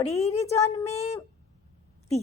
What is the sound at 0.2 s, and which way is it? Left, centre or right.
A woman's voice, left.